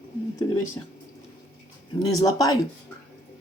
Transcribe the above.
Ну, ти дивися. Не злапаю.